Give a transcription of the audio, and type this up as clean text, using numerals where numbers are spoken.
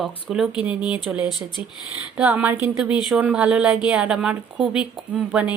বক্সগুলোও কিনে নিয়ে চলে এসেছি। তো আমার কিন্তু ভীষণ ভালো লাগে আর আমার খুবই মানে।